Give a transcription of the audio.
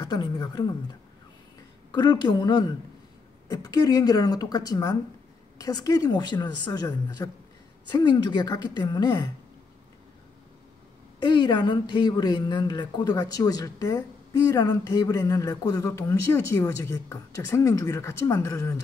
같다는 의미가 그런 겁니다. 그럴 경우는 FQ로 연결하는 건 똑같지만 cascading 옵션을 써줘야 됩니다. 즉 생명주기가 같기 때문에 A라는 테이블에 있는 레코드가 지워질 때 B라는 테이블에 있는 레코드도 동시에 지워지게끔, 즉 생명주기를 같이 만들어주는.